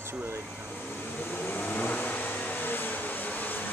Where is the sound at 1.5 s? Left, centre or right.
Left.